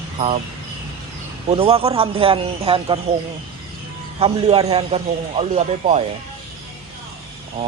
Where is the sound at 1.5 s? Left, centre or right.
Centre.